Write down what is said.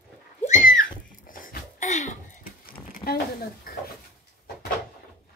Eindelijk.